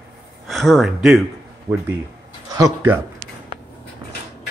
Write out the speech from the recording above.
Her and Duke would be hooked up.